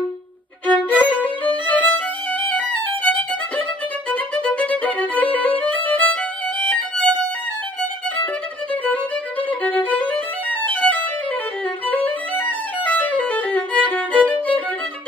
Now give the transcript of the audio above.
(no speech)